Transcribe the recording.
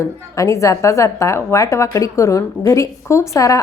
आणि जाता जाता वाट वाकडी करून घरी खूप सारा.